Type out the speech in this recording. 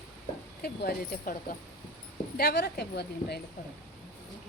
ते बुवा देते फडकं. द्या बरं, ते बुवा देऊन राहिले फडकं.